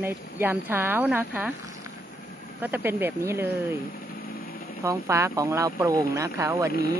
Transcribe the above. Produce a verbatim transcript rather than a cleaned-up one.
ในยามเช้านะคะ ก็จะเป็นแบบนี้เลย ท้องฟ้าของเราโปร่งนะคะ วันนี้